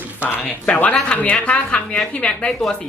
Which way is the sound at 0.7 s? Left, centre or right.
Left.